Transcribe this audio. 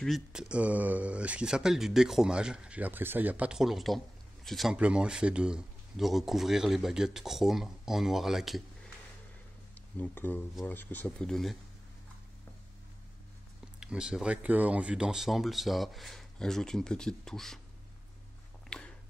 Ensuite, ce qui s'appelle du déchromage. J'ai appris ça il n'y a pas trop longtemps. C'est simplement le fait de recouvrir les baguettes chrome en noir laqué. Donc voilà ce que ça peut donner. Mais c'est vrai qu'en vue d'ensemble, ça ajoute une petite touche.